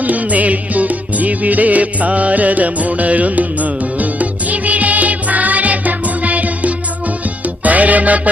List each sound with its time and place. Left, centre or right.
0.0 s music: right